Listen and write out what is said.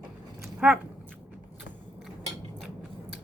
Sarap.